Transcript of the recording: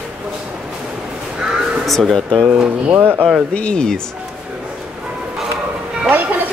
So got those. What are these?